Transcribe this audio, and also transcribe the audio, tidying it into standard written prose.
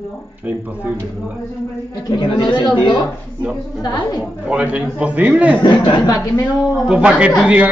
Es imposible, ¿verdad? Es que ninguno de los dos No. sale. Porque es imposible. ¿Para qué me lo Pues para que tú digas.